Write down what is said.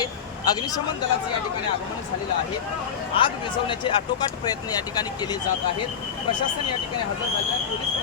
अग्निशमन दलाचे या ठिकाणी आगमन झालेलं आहे. आग विझवण्याचे आटोकाट प्रयत्न या ठिकाणी केले जात आहेत. प्रशासन या ठिकाणी हजर झालेलं आहे. पोलीस.